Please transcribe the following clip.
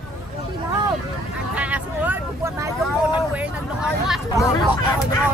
អញថាអាស្អើយប្រពន្ធណាយកកូនមកវិញនឹង។